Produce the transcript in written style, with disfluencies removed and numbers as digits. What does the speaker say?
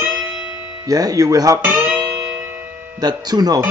Yeah, you will have that two notes.